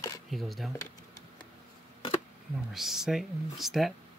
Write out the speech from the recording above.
He goes down. Number stat.